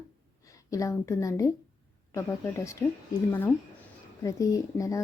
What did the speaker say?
ఇలా ఉంటుందండి tobacco dust. ఇది మనం ప్రతి నెల.